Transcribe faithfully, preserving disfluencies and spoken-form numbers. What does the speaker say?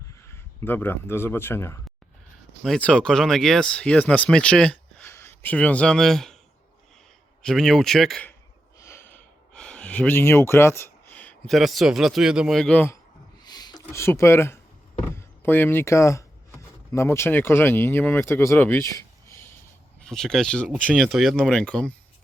Dobra, do zobaczenia. No i co, korzonek jest, jest na smyczy, przywiązany, żeby nie uciekł, żeby nikt nie ukradł. I teraz co, wlatuję do mojego super pojemnika na moczenie korzeni. Nie mam jak tego zrobić. Poczekajcie, uczynię to jedną ręką.